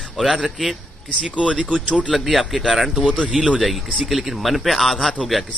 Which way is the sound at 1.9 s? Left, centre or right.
Right.